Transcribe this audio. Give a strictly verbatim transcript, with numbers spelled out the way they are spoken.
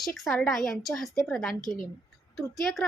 सारडा यांच्या हस्ते प्रदान केले. तृतीय.